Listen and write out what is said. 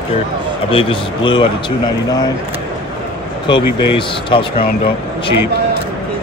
I believe this is blue out of 299. Kobe base, Topps Chrome, don't cheap.